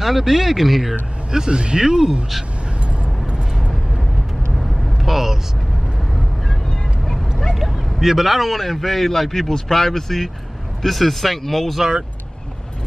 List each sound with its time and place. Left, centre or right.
0.0 s a man's voice: centre
1.5 s speech: right
4.6 s vehicle: centre
7.1 s vehicle: centre
8.0 s a man's voice: centre